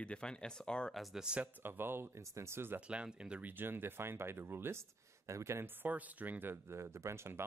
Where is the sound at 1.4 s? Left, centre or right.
Right.